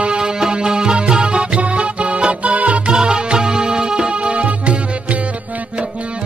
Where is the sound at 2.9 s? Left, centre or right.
Right.